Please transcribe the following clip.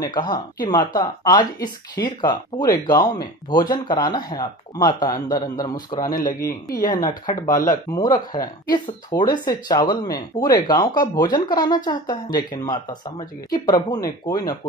ने कहा कि माता, आज इस खीर का पूरे गांव में भोजन कराना है आपको। माता अंदर अंदर मुस्कुराने लगी कि यह नटखट बालक मूर्ख है, इस थोड़े से चावल में पूरे गांव का भोजन कराना चाहता है। लेकिन माता समझ गई कि प्रभु ने कोई न